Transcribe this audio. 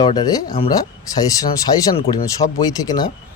অর্ডারে আমরা সাজেশান করি, মানে সব বই থেকে না।